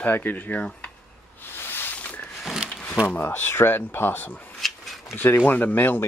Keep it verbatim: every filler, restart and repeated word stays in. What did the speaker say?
Package here from uh, Stratton Possum. He said he wanted to mail me.